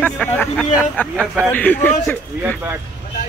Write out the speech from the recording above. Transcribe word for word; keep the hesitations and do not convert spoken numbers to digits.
Happy New Year. We are back. We are back.